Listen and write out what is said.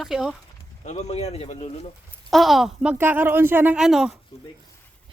Laki oh. Ano ba mangyari niya? Manlulunok? Oo, magkakaroon siya ng ano, Tubig.